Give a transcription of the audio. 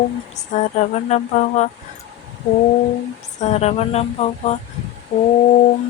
Saravana Bhava, Om Saravana Bhava, Om.